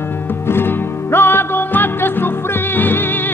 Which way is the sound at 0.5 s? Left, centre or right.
Left.